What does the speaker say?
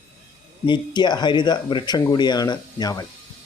നിത്യഹരിത വൃക്ഷം കൂടിയാണ് ഞാവൽ.